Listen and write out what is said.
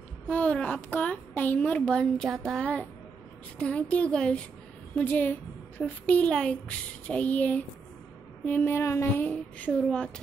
और आपका टाइमर बन जाता है। Thank you guys. मुझे 50 लाइक्स चाहिए, ये मेरा नए शुरुआत है।